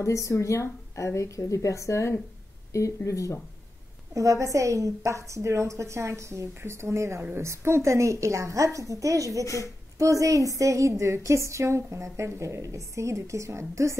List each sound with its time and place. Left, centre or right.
0.0 s speech: left
4.1 s a woman's voice: right